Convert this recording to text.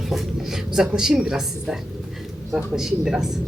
Uzaklaşayım biraz sizden. Uzaklaşayım biraz.